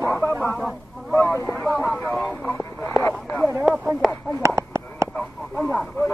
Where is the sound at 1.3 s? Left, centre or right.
Left.